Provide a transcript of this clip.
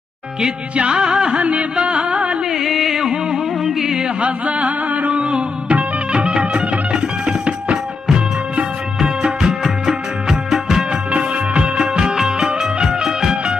कि चाहने वाले होंगे हजारों।